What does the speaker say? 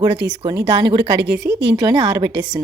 కూడా తీసుకొని దాన్ని కూడా కడిగేసి దీంట్లోనే ఆరబెట్టేస్తున్నాను.